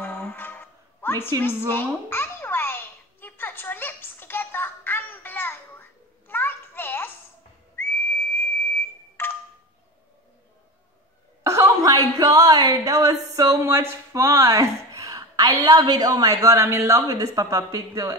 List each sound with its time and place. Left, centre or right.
0.0 s music: left
1.7 s a sound: left
7.7 s whistle: left
11.4 s a woman's voice: right
16.5 s speech: right
16.9 s speech: right